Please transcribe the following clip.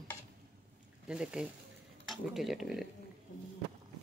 ये देखें मीठी चटनी।